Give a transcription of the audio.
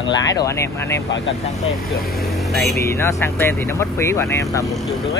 Lái đồ anh em khỏi cần sang tên được. Tại vì nó sang tên thì nó mất phí của anh em tầm 1,5 triệu.